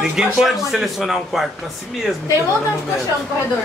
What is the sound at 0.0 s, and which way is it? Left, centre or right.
Speech, centre.